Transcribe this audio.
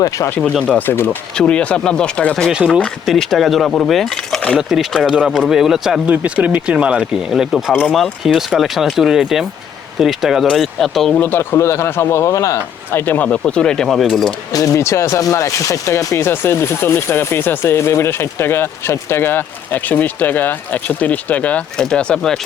180 পর্যন্ত আছে এগুলো। চুড়ি আছে আপনার 10 টাকা থেকে শুরু, 30 টাকা জোড়া পড়বে। এগুলো 30 টাকা জোড়া পড়বে। এগুলো 4-2 পিস করে বিক্রির মাল আর কি। এগুলো একটু ভালো মাল, হিউজ কালেকশন আছে চুরির আইটেম, 30 টাকা জোড়া। এতগুলো তো আর খুলে দেখানো সম্ভব হবে না, আইটেম হবে, প্রচুর আইটেম হবে এগুলো। এই যে বিছা আছে আপনার 160 টাকা পিস আছে, 240 টাকা পিস আছে। এই বেবিটা 60 টাকা, 60 টাকা, 120 টাকা, 130 টাকা। এটা আছে আপনার 100।